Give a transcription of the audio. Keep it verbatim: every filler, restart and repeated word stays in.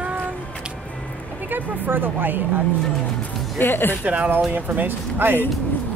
Um, I think I prefer the white, actually. Yeah. Printed out all the information. I.